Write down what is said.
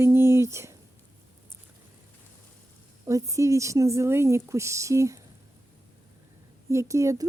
Зеленіють оці вічнозелені кущі, які я дуже